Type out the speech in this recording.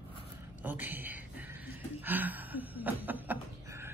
Okay.